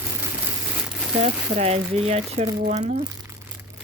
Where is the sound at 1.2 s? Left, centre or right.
Right.